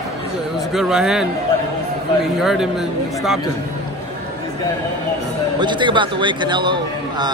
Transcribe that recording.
It was a good right hand. I mean, he hurt him and stopped him. What do you think about the way Canelo